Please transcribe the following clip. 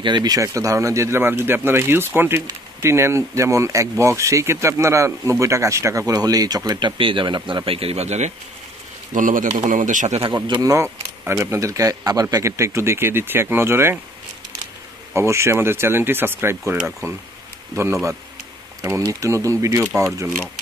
বিষয়ে একটা ধারণা দিয়ে দিলাম। আর যদি আপনারা হিউজ কোয়ান্টিটি নেন, যেমন এক বক্স, সেই ক্ষেত্রে আপনারা 90 টাকা 80 টাকা করে হলে এই চকলেটটা পেয়ে যাবেন আপনারা পাইকারি বাজারে। ধন্যবাদ এতক্ষণ আমাদের সাথে থাকার জন্য। আমি আপনাদেরকে আবার প্যাকেটটা একটু দেখিয়ে দিচ্ছি এক নজরে। অবশ্যই আমাদের চ্যানেলটি সাবস্ক্রাইব করে রাখুন। ধন্যবাদ এমন নিত্য নতুন ভিডিও পাওয়ার জন্য।